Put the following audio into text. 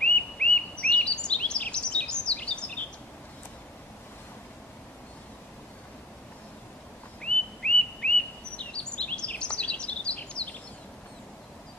(no speech)